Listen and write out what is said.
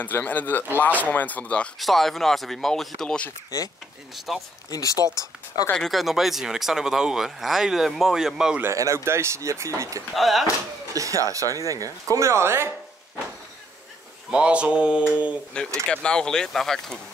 En het laatste moment van de dag. Sta even naast een molentje te lossen. Hè? In de stad. In de stad. Oh kijk, nu kan je het nog beter zien, want ik sta nu wat hoger. Hele mooie molen. En ook deze, die heeft 4 wieken. Oh ja? Ja, zou je niet denken. Kom die aan, hè? Mazzel. Nu, ik heb nou geleerd, nou ga ik het goed doen.